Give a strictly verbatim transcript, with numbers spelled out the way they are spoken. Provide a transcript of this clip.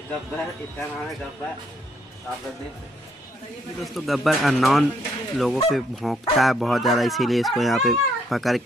गब्बर, इसका नाम है गब्बर। आप लोग देख सकते हैं दोस्तों, गब्बर अननोन लोगों पे भौंकता है बहुत ज़्यादा, इसीलिए इसको यहाँ पे पकड़।